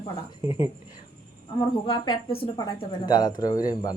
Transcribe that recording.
পাড়া। আমার হোগা পেট পেছনে পাড়াইতে হবে না। দাঁড়া, তোরা ওইরকম।